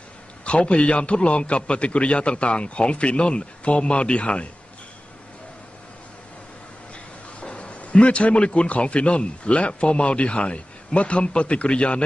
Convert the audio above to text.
เขาพยายามทดลองกับปฏิกิริยาต่างๆ ของฟีนอลฟอร์มาลดีไฮด์ เมื่อใช้โมเลกุลของฟีนอลและฟอร์มาลดีไฮด์มาทำปฏิกิริยาใน